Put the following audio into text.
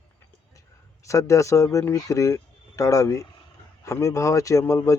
सध्या सोयाबीन विक्री टाळावी. हमीभावाची अंमलबजावणी.